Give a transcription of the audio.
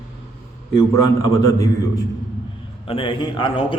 એ ઉપરાંત આ બધા દેવીઓ છે. અને અહીં આ નવગ્રહ.